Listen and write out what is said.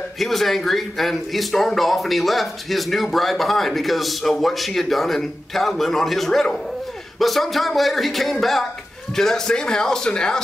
He was angry, and he stormed off, and he left his new bride behind because of what she had done and tattling on his riddle. But sometime later, he came back to that same house and asked